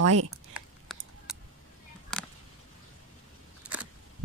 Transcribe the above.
อย